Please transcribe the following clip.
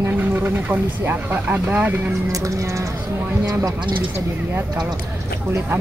Dengan menurunnya kondisi Abah, dengan menurunnya semuanya, bahkan bisa dilihat kalau kulit.